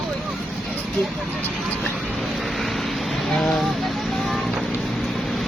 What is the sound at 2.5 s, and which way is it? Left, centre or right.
Vehicle, centre.